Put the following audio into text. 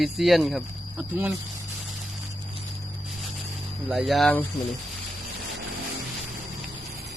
เซียนครับ เอาถุงมัน หลายอย่างมื้อนี้